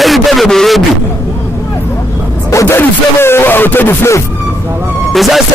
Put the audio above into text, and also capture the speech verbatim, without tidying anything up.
Du peuple boyebi Hôtel du Fleuve, oyo Hôtel du Fleuve eza.